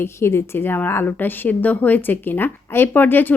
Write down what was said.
দেখিয়ে দিচ্ছি যে আমার আলুটা সেদ্ধ হয়েছে কিনা। এই পর্যায়ে।